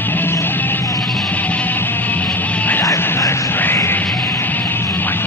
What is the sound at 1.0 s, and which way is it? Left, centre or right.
Music, centre.